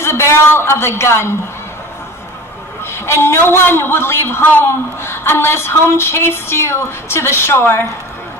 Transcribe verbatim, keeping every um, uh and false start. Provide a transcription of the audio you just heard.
The barrel of the gun. And no one would leave home unless home chased you to the shore.